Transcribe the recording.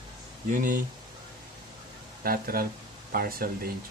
Unilateral partial denture.